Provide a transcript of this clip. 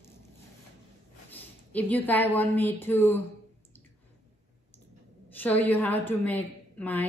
If you guys want me to show you how to make my